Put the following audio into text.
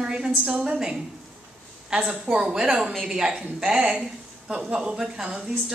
Are even still living. As a poor widow, maybe I can beg, but what will become of these